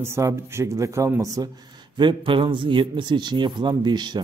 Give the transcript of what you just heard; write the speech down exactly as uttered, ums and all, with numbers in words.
Sabit bir şekilde kalması ve paranızın yetmesi için yapılan bir işlem.